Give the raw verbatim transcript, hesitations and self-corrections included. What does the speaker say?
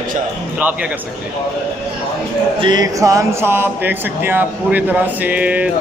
अच्छा। फिर आप क्या कर सकते हैं? जी खान साहब देख सकते हैं आप पूरी तरह से।